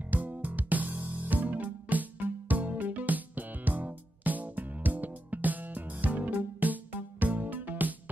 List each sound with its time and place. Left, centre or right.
0.1 s music: right